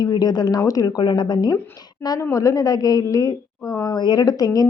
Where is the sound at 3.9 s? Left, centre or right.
Left.